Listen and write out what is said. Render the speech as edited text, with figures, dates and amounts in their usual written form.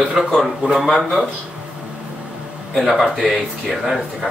Otros con unos mandos en la parte izquierda, en este caso.